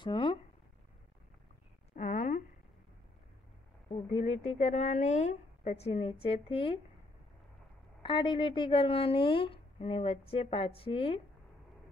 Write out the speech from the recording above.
આમ ઊભી લીટી કરવાની, પછી નીચેથી આડી લીટી કરવાની અને વચ્ચે પાછી.